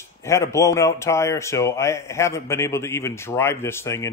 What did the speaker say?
Had a blown out tire, so I haven't been able to even drive this thing.